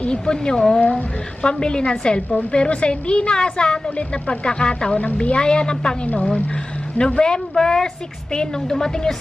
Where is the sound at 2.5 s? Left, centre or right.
Left.